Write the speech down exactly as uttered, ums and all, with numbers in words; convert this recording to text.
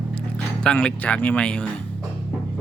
ตั้งเหล็กฉากนี่ใหม่เลย